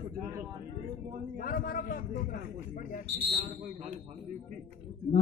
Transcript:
मारो मारो।